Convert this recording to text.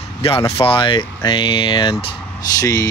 Got in a fight and she